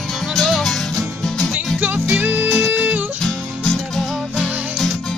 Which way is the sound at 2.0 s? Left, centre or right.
Right.